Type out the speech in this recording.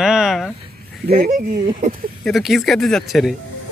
হ্যাঁ, এ তো কিস খাইতে যাচ্ছে রে।